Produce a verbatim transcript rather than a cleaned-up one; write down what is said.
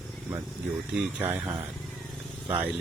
มาอยู่ที่ชายหาด ทราย